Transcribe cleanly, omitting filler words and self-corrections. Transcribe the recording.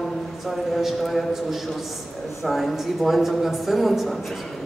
Soll der Steuerzuschuss sein. Sie wollen sogar 25 Millionen.